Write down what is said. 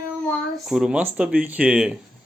Kurumaz. Kurumaz tabii ki.